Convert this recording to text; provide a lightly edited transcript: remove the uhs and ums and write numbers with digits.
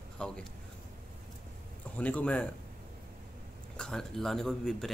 खाओगे। होने को मैं लाने को भी।